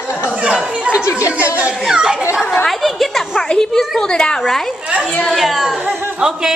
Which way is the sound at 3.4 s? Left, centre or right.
Centre.